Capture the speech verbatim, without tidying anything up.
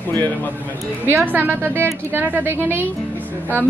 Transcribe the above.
কুরিয়ারের মাধ্যমে। ভিউয়ার্স, আমরা তাদের ঠিকানাটা দেখে নেই।